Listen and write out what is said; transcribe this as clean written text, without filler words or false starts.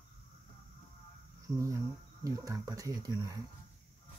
นี่ยังอยู่ต่างประเทศอยู่นะฮะ